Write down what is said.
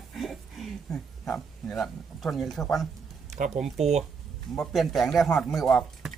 ครับนี่ละทนนี้สักวัน ครับผมปู บ่เปลี่ยนแปลงได้ฮอดมือออก